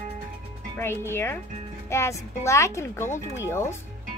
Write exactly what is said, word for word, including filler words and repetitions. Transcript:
Right here. It has black and gold wheels.